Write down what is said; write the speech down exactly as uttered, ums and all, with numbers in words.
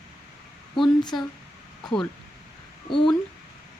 उंच, खोल. ऊन.